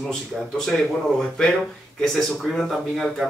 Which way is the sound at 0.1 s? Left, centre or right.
Centre.